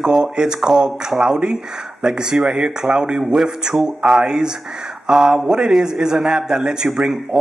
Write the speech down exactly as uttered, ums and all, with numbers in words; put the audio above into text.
It's called Cloudy. Like you see right here, Cloudy with two eyes. Uh, what it is is an app that lets you bring